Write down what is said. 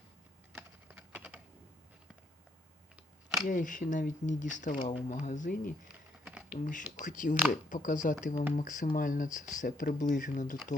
Я їх ще навіть не діставав у магазині, тому що хотів би показати вам максимально це все приближено до того.